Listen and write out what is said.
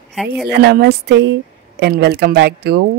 Hi, hello, నమస్తే and welcome back to